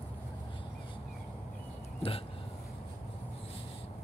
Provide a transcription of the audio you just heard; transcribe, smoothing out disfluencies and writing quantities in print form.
Да.